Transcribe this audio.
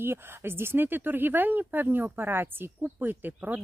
Здійснити торгівельні певні операції, купити, продати.